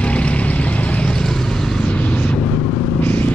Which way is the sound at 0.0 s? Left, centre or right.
Left.